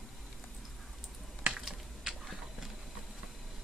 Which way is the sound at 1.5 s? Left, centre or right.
Centre.